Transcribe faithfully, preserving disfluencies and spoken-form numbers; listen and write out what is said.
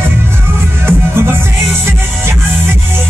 For the things that got me.